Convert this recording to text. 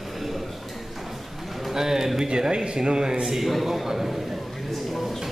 Luis Yeray, si no me equivoco.